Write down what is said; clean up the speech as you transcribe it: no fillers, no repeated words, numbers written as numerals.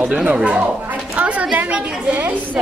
All doing over here? Also, then we do this.